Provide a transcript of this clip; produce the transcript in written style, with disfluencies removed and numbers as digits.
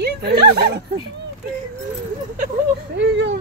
There you go. There you go.